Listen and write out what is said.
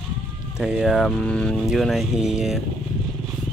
Thì dưa này thì.